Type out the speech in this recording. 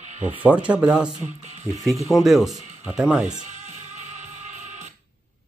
Um forte abraço e fique com Deus. Até mais!